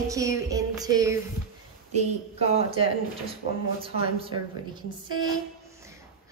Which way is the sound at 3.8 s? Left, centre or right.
Centre.